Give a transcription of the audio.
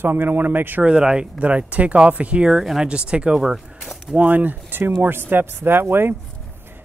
So I'm going to want to make sure that I take off of here and I just take over 1, 2 more steps that way.